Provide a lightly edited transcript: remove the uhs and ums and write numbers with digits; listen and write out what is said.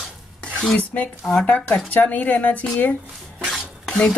तो इसमें आटा कच्चा नहीं रहना चाहिए, नहीं।